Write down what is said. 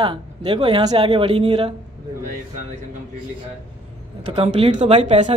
देखो यहाँ से आगे बढ़ ही नहीं रहा। भाई ट्रांजैक्शन कंप्लीट लिखा है। तो कंप्लीट तो भाई पैसा।